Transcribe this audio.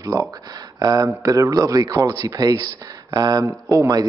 Lock. But a lovely quality piece, all made.